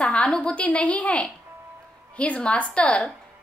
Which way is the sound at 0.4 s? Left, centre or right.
Left.